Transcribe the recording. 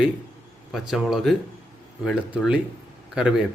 പച്ചമുളക്, വെളുത്തുള്ളി, കറിവേപ്പില.